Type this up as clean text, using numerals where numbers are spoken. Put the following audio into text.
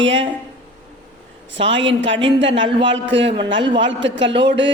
சாயின் கனிந்த நல்வாழ்த்துக்களோடு.